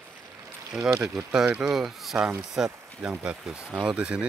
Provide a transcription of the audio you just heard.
Kalau di Kuta itu sunset yang bagus. Kalau di sini.